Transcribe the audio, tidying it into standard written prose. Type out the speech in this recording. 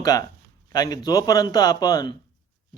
का, कारण की जोपर्यंत आपण.